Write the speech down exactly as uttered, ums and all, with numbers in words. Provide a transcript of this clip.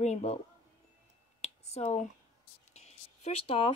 Rainbow. So first off,